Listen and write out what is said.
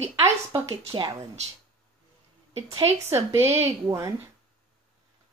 The Ice Bucket Challenge. It takes a big one.